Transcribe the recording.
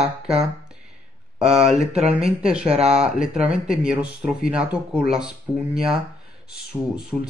Letteralmente mi ero strofinato con la spugna sul